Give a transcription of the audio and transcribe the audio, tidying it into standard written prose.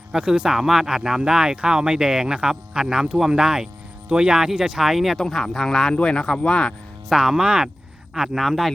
ก็คือสามารถอัดน้ำได้ข้าวไม่แดงนะครับ อัดน้ำท่วมได้ ตัวยาที่จะใช้เนี่ยต้องถามทางร้านด้วยนะครับว่าสามารถอัดน้ำได้